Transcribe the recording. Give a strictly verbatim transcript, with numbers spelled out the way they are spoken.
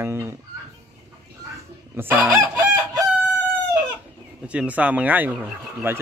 ម្សិល ជាម្សិលមួយថ្ងៃបងប្អូន។